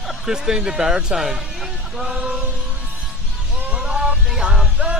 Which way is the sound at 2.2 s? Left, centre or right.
Centre.